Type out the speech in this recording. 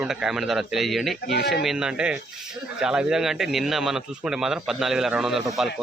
ఉంటే కామెంట్ ద్వారా తెలియజేయండి. ఈ విషయం ఏంటంటే చాలా విధంగా అంటే నిన్న మనం చూసుకుంటే మాత్రం 14,200 రూపాయలు.